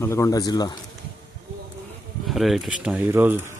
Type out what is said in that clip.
నల్గొండ జిల్లా. హరే కృష్ణ. ఈరోజు